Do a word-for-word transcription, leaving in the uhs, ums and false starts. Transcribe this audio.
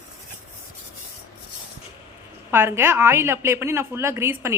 பாருங்கள், oil apply பண்ணி நான் ஃபுல்லாக க்ரீஸ் பண்ணி.